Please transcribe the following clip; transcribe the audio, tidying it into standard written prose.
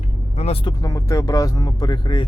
На наступному Т-образному перехресті.